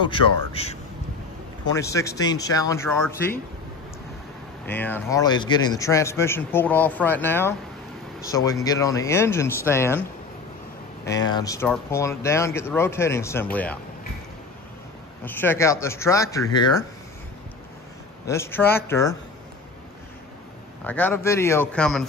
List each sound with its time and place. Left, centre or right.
0.0 s a man's voice: centre
1.8 s a man's voice: centre
4.6 s a man's voice: centre
11.1 s a man's voice: centre
15.2 s a man's voice: centre
18.2 s a man's voice: centre
20.8 s a man's voice: centre